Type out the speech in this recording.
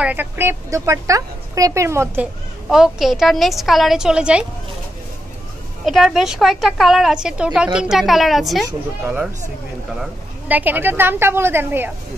এটা ক্রেপ দোপাট্টা, ক্রেপের মধ্যে। ওকে, এটার নেক্সট কালারে চলে যাই। এটার বেশ কয়েকটা কালার আছে, টোটাল তিনটা কালার আছে। সুন্দর colour, sea green colour. দেখেন, এটার দামটা বলে দেন ভাইয়া।